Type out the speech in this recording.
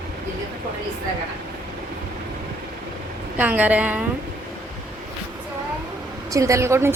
కంగారే చింతలు కూడా నుంచి.